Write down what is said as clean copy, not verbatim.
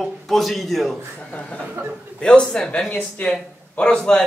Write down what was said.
Pořídil. Byl jsem ve městě, porozhlédl.